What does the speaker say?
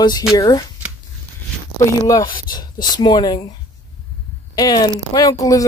Was here, but he left this morning. And my uncle lives